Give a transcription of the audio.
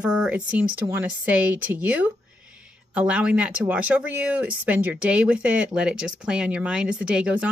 It seems to want to say to you, allowing that to wash over you, spend your day with it, let it just play on your mind as the day goes